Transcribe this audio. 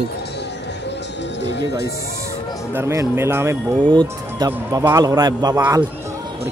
देखिए गाइस, उधर में मेला में बहुत बवाल हो रहा है, बवाल। और।